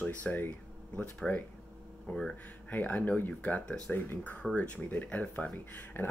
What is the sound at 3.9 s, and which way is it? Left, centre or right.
Speech, left.